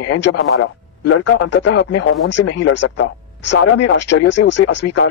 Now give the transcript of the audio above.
हैं जब हमारा लड़का अंततः अपने हार्मोन से नहीं लड़ सकता। सारा ने आश्चर्य से उसे अस्वीकार।